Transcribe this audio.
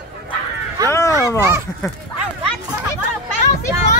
Chama!